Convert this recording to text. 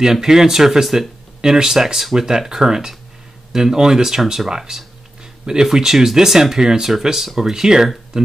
The Amperian surface that intersects with that current, then only this term survives. But if we choose this Amperian surface over here, then